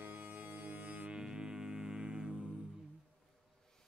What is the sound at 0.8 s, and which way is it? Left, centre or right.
Music, right.